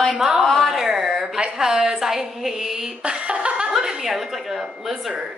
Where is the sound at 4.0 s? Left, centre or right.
Centre.